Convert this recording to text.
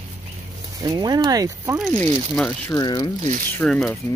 And when I find these mushrooms, these shroom of